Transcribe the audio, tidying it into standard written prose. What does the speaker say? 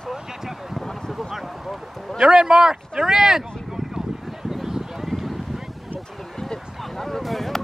You're in, Mark. You're in.